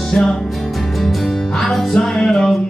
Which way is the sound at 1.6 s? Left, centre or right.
Centre.